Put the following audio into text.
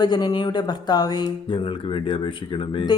ജനനിയുടെ ഭർത്താവേ, ഞങ്ങൾക്ക് വേണ്ടി അപേക്ഷിക്കണമേ.